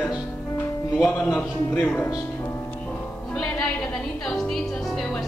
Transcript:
Nuaven els somriures. Un ble d'aire de nit els dits es feu.